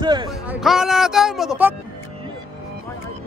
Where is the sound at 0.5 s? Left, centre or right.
Centre.